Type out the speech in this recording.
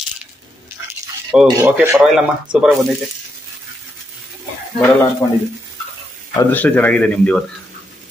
ಓ okay, ಪರವಾಗಿಲ್ಲಮ್ಮ, ಸೂಪರಾಗಿ ಬಂದೈತೆ. ಬರಲ್ಲ ಅನ್ಕೊಂಡಿದ್ದೆ. ಅದೃಷ್ಟ ಚೆನ್ನಾಗಿದೆ ನಿಮ್ದು ಇವತ್ತು.